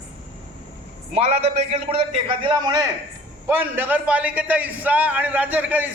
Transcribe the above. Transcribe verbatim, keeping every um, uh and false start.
मला तर बेचाळीस कोटीचा ठेका दिला म्हणे, पण नगरपालिकेचा हिस्सा आणि राज्य सरकारचा.